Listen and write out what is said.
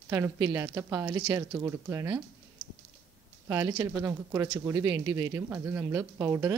തണുപ്പില്ലാത്ത പാല് ചേർത്ത് കൊടുക്കുകയാണ്. പാല് ചിലപ്പോൾ നമുക്ക് കുറച്ചുകൂടി വേണ്ടി വരും. അത് നമ്മൾ പൗഡർ.